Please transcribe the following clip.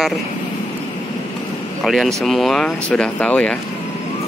Kalian semua sudah tahu ya.